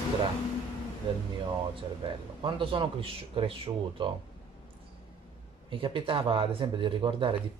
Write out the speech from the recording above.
Del mio cervello. Quando sono cresciuto mi capitava ad esempio di ricordare di